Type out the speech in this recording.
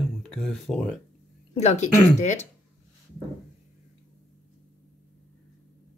Would go for it. Like it just did.